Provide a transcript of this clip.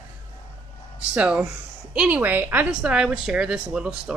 So, anyway, I just thought I would share this little story.